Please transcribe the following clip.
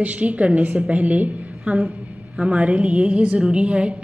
तशरीह करने से पहले हमारे लिए ये ज़रूरी है।